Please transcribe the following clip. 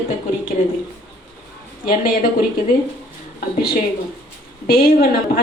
குறிக்கிறது. எண்ணெய் எதை குறிக்குது? அபிஷேகம். தேவன்.